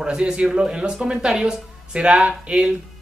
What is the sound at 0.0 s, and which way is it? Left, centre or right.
Speech, centre.